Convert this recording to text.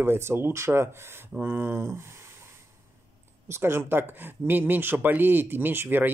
Лучше, скажем так, меньше болеет и меньше вероятность.